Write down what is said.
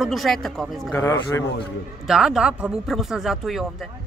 Produžetak ove zgrade. Garažu imate? Da, pa upravo sam zato i ovde.